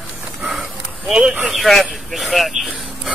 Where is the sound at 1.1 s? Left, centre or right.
Centre.